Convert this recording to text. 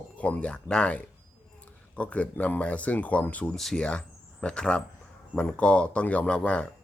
ความอยากได้ ก็เกิดนำมาซึ่งความสูญเสียนะครับ มันก็ต้องยอมรับว่า